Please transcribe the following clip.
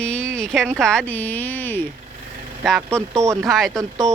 แข้งขาดี จากต้นโตนท้ายต้นโต